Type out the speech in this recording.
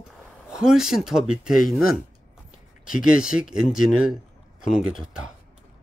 훨씬 더 밑에 있는 기계식 엔진을 보는 게 좋다.